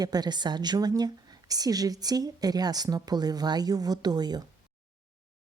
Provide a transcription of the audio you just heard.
Пересаджування всі живці рясно поливаю водою.